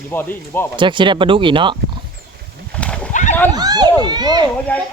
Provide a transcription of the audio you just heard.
นี่บ่ดินี่บ่ จักสิได้ปลาดุกอีกเนาะ นั่นโอ้โหใหญ่